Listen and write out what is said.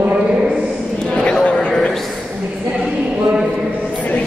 Orders. And orders. And executive orders.